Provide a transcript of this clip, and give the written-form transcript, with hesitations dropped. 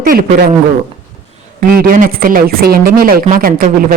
తెలుపు రంగు. వీడియో నచ్చితే లైక్ చేయండి. మీ లైక్ మాకు ఎంతో విలువ.